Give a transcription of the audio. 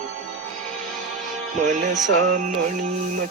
മനസാം മണി.